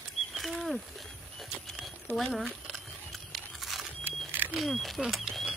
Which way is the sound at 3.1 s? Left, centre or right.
Centre.